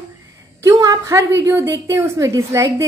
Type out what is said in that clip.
क्यों आप हर वीडियो देखते हैं उसमें डिसलाइक।